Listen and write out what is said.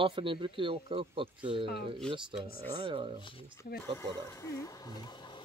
Ja, för ni brukar ju åka uppåt, just det. Ja, just det. Titta på där.